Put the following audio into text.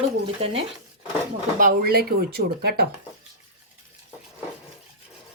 കൂടി തന്നെ നമുക്ക് ബൗളിലേക്ക് ഒഴിച്ചു കൊടുക്കാം കേട്ടോ.